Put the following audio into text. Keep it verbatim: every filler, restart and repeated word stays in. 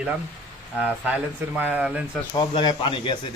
দিলাম সাইলেন্সের মাইলেন্সার সব জায়গায় পানি গেছে।